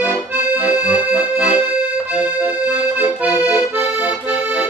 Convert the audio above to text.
(no speech)